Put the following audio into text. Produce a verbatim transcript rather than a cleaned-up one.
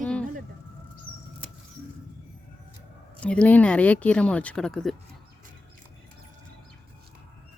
இதுலேயும் நிறைய கீரை முளைச்சி கிடக்குது.